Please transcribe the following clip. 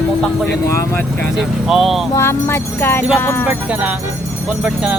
Nakalimutan ko yun eh. Muhammad Kana. Oh. Muhammad Kana. Di ba convert ka na? Convert ka na.